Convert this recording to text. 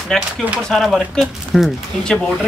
नेक के ऊपर सारा वर्क, नीचे बॉर्डर।